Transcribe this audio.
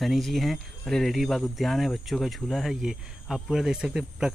सनी जी हैं और ये लेडी बाग उद्यान है, बच्चों का झूला है ये। आप पूरा देख सकते हैं।